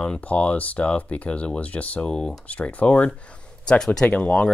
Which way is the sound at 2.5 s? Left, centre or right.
Left.